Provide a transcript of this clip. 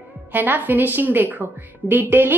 है ना। फिनिशिंग देखो, डिटेलिंग।